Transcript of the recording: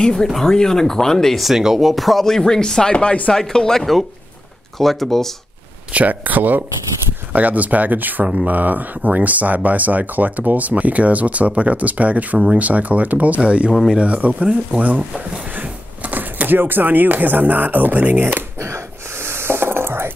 Favorite Ariana Grande single will probably ring side by side collectibles. Check. Hello. I got this package from Ringside by Side Collectibles. Hey guys, what's up? I got this package from Ringside Collectibles. You want me to open it? Well, joke's on you because I'm not opening it. All right.